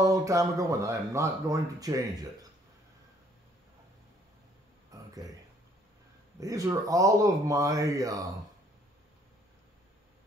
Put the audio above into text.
Time ago, and I am not going to change it. Okay. These are all of my